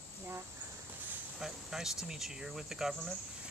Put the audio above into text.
Yeah. Nice to meet you. You're with the government?